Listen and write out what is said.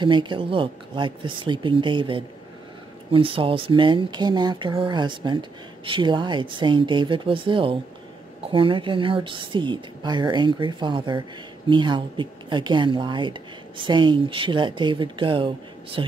To make it look like the sleeping David. When Saul's men came after her husband, she lied, saying David was ill. Cornered in her deceit by her angry father, Michal again lied, saying she let David go so